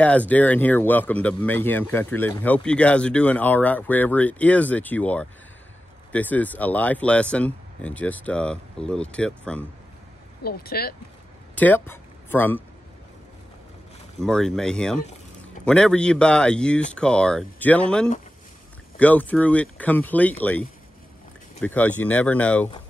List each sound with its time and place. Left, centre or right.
0.0 s speech: centre
10.4 s speech: left
11.5 s speech: centre
14.2 s speech: centre